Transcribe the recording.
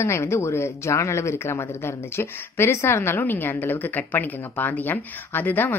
வந்து ஒரு ஜான் அளவு இருக்கிற மாதிரி தான் இருந்துச்சு. பெருசாக இருந்தாலும் நீங்கள் அந்த அளவுக்கு கட் பண்ணிக்கோங்க பாந்தியம். அதுதான்.